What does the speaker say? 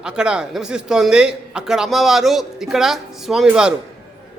అక్కడ నివసిస్తోంది. అక్కడ అమ్మవారు, ఇక్కడ స్వామివారు.